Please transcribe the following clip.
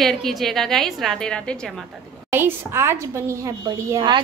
Share कीजिएगा guys. Radhe Radhe, जय माता दी। गाइस आज बनी है बढ़िया। आज।